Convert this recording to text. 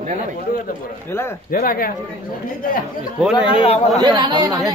कोण आहे?